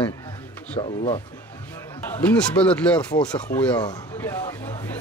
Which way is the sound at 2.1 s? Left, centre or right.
Centre.